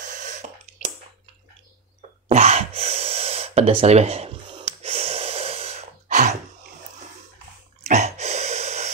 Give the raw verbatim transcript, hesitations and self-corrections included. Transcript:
Ah, pedas sekali guys. Ah.